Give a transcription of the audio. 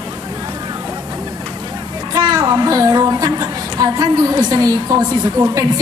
9 อำเภอรวมทั้ง ท่านคุณอุศนีโกศิสกุลเป็น